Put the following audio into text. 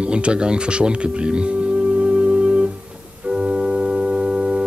Untergang verschont geblieben.